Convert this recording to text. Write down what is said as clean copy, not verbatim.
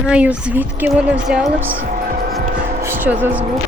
Знаю, звідки воно взялося. Що за звук?